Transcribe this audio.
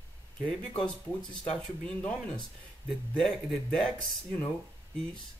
Okay, because puts start to be in dominance. The DAX, you know, is